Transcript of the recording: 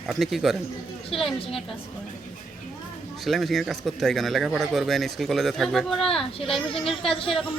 আপনি কি করেন? সেলাই মেশিনের কাজ করে। সেলাই মেশিনের কাজ করতে হয় কেন? লেখাপড়া করবেন, স্কুল কলেজে থাকবে। লেখাপড়া, সেলাই মেশিনের কাজ সেরকম।